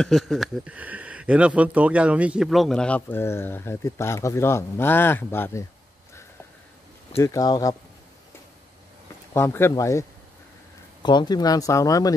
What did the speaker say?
เห็นว่าฝนตกยังบ่มีคลิปลงนะครับ ให้ติดตามครับพี่น้อง มาบาดนี้ คือเก่าครับ ความเคลื่อนไหวของทีมงานสาวน้อยมื้อนี้